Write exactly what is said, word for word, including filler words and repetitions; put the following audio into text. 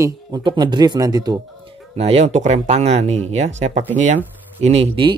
Untuk ngedrift nanti tuh. Nah ya, untuk rem tangan nih ya, saya pakainya yang ini di.